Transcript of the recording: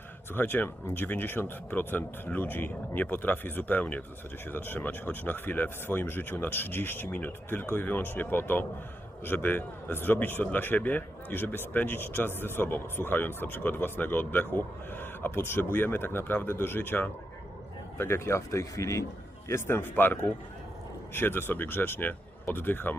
Słuchajcie, 90% ludzi nie potrafi zupełnie w zasadzie się zatrzymać, choć na chwilę w swoim życiu na 30 minut, tylko i wyłącznie po to, żeby zrobić to dla siebie i żeby spędzić czas ze sobą, słuchając na przykład własnego oddechu, a potrzebujemy tak naprawdę do życia, tak jak ja w tej chwili, jestem w parku, siedzę sobie grzecznie, oddycham.